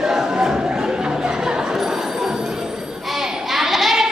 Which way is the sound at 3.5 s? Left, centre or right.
Centre.